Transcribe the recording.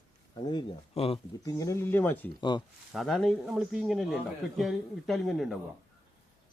അങ്ങനെ ഇല്ല. ഇതിപ്പോ ഇങ്ങനെയല്ലേ മാച്ചി? സാധാരണ നമ്മളിപ്പോ ഇങ്ങനെയല്ലേ ഉണ്ടാവും, കെട്ടിയാൽ ഇട്ടാലും ഇങ്ങനെ ഉണ്ടാവുക.